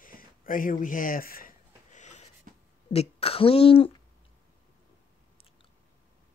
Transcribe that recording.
Right here we have the clean.